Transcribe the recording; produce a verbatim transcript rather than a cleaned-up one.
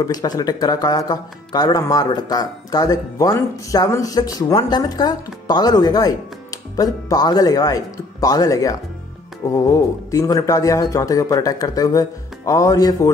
भी special attack करा काया का। काया बेटा मार बेटा काया, काया देख one seven six one damage काया, तू पागल हो गया क्या भाई? भाई तू पागल है क्या भाई, तू पागल है क्या? ओहो तीन को निपटा दिया है, चौथे के ऊपर अटैक करते हुए, और ये फोर्थ।